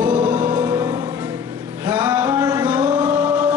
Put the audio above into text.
How our